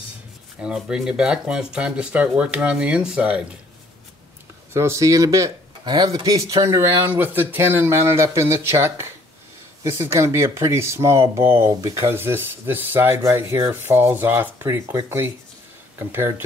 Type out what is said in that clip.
And I'll bring you back when it's time to start working on the inside. So I'll see you in a bit. I have the piece turned around with the tenon mounted up in the chuck. This is going to be a pretty small bowl because this side right here falls off pretty quickly compared to